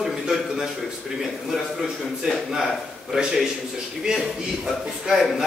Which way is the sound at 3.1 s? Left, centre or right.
Centre.